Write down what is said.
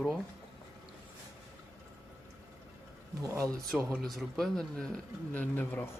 Ну, але цього не зробили, не врахували.